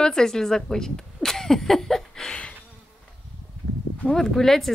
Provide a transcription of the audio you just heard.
Если захочет. Вот, гуляйте.